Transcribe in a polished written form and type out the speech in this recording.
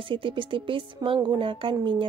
Tipis-tipis menggunakan minyak.